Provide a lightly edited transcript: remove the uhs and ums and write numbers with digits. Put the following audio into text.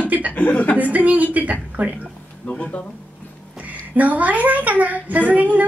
ってた。ずっと握ってた、これ。登ったの？登れないかな、さすがに。